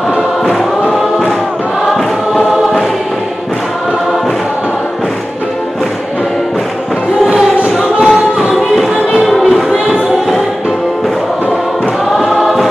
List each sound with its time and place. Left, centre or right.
2.0 s choir: centre
7.3 s music: centre
12.3 s choir: centre